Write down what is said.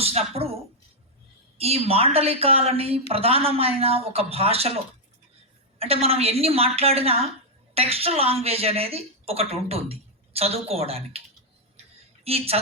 చూసినప్పుడు ఈ మాండలికాలని ప్రధానమైన ఒక భాషలో, అంటే మనం ఎన్ని మాట్లాడినా టెక్స్ట్ లాంగ్వేజ్ అనేది ఒకటి ఉంటుంది చదువుకోవడానికి. ఈ